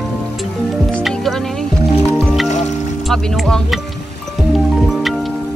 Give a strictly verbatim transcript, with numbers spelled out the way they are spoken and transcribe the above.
Stiga ani eh. Ah, binuang.